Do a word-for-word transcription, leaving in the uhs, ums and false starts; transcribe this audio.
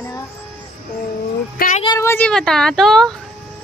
काय करबो जी बता तो।